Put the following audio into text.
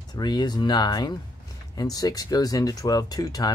3 is 9. And 6 goes into 12 2 times.